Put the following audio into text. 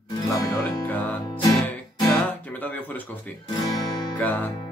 Λα μινόρε, Κα, Τσε, Κα και μετά δύο φορές κοφτή. Κα,